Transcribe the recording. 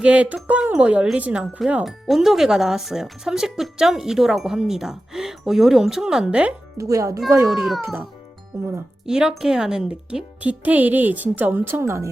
이게 뚜껑 뭐 열리진 않고요. 온도계가 나왔어요. 39.2도라고 합니다. 열이 엄청난데? 누구야? 누가 열이 이렇게 나? 어머나. 이렇게 하는 느낌? 디테일이 진짜 엄청나네요.